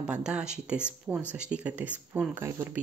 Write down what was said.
Ba da, și te spun, să știi că te spun că ai vorbit.